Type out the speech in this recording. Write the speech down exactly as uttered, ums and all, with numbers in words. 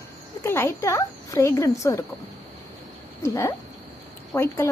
இதுக்கு லைட்டாக ஃப்ரேக்ரன்ஸும் இருக்கும். இல்லை ஒயிட் கலர்.